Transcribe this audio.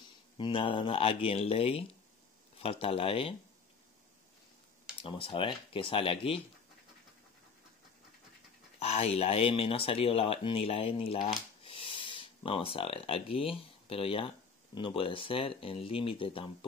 Nada, nada. Aquí en ley. Falta la E. Vamos a ver qué sale aquí. Ay, la M, no ha salido ni la E ni la A. Vamos a ver, aquí, pero ya no puede ser. En límite tampoco.